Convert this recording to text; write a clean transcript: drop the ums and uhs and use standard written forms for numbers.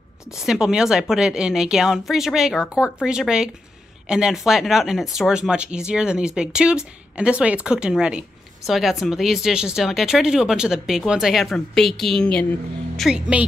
Simple meals, I put it in a gallon freezer bag or a quart freezer bag and then flatten it out, and it stores much easier than these big tubes. And this way it's cooked and ready. So I got some of these dishes done. Like I tried to do a bunch of the big ones I had from baking and treat making.